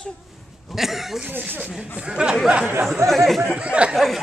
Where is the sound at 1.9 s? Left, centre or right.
Centre.